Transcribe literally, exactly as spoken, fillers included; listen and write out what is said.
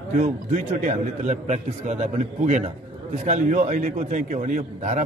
त्यो दुईचोटि हामीले त्यसलाई प्र्याक्टिस गर्दा पनि पुगेन। त्यसकारण यो अहिलेको चाहिँ के हो भने यो धारा।